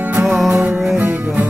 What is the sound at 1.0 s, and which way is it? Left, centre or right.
Music, right.